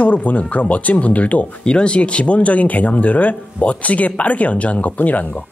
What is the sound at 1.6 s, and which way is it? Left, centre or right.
Speech, left.